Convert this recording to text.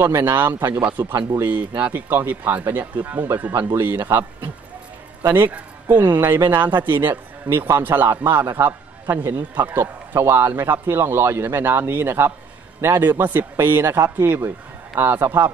ต้นแม่น้ำทางจังหวัดสุพรรณบุรีนะที่กล้องที่ผ่านไปเนี่ยคือมุ่งไปสุพรรณบุรีนะครับ ตอนนี้กุ้งในแม่น้ำท่าจีนเนี่ยมีความฉลาดมากนะครับ ท่านเห็นผักตบชวาไหมครับที่ล่องลอยอยู่ในแม่น้ำนี้นะครับในอดีตเมื่อ10 ปีนะครับที่ สภาพ